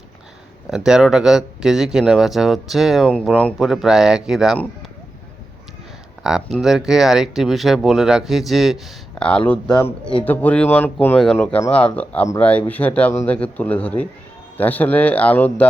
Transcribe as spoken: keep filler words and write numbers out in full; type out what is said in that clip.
তেরো টাকা কেজি কেনা বেচা হচ্ছে এবং রংপুরে প্রায় একই দাম। আপনাদেরকে আরেকটি বিষয় বলে রাখি যে আলুর দাম এত পরিমাণ কমে গেল কেন, আর আমরা এই বিষয়টা আপনাদেরকে তুলে ধরি। আসলে আলুর দাম।